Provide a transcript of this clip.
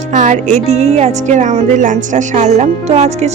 আর এদিকেই আজকের আমাদের লাঞ্চটা সারলাম। তো আজকে।